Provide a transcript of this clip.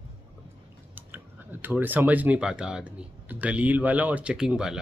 थोड़े समझ नहीं पाता आदमी। तो दलील वाला और चेकिंग वाला।